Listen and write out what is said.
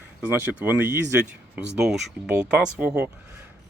Значить, вони їздять вздовж болта свого.